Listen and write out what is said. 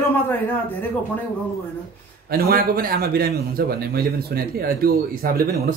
मात्र होइन, धेरैको फोनै उठाउनु भएन। अनि उहाँको पनि आमा बिरामी हुनुहुन्छ भन्ने मैले पनि सुनेको थिएँ, त्यो हिसाबले पनि हुन।